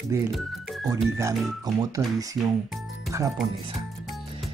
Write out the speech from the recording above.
del origami como tradición japonesa.